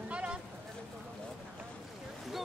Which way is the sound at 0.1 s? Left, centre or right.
Centre.